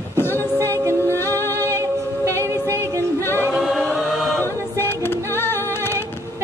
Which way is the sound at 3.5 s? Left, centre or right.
Centre.